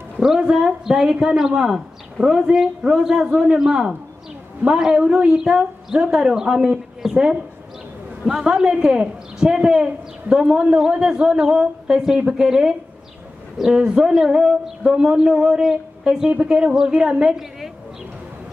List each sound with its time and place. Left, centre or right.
0.2 s speech: centre